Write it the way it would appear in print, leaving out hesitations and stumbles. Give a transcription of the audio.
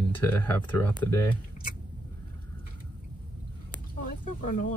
To have throughout the day. I like the granola.